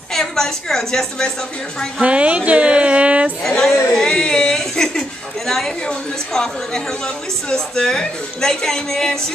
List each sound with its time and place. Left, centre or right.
0.1 s a woman's voice: centre
2.0 s speech: right
3.4 s a woman's voice: centre
3.9 s whimper: centre
5.5 s a woman's voice: centre